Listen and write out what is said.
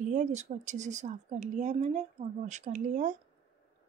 लिया, जिसको अच्छे से साफ़ कर लिया है मैंने और वॉश कर लिया है।